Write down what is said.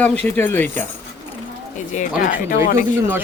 সেটা হলো এইটা। এই যে এটা, অনেক সুন্দর, এটাও এটাও অনেক কিন্তু।